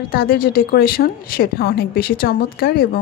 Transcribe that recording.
তাদের যে ডেকোরেশন সেটা অনেক বেশি চমৎকার এবং।